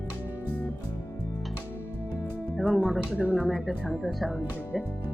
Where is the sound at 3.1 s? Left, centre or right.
Right.